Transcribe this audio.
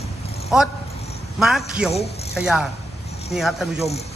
ออส ม้าเขียวชยา นี่ครับท่านผู้ชม